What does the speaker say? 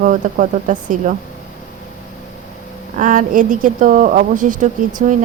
কতটা ছিল। আর এদিকে তো অবশিষ্ট কিছুই।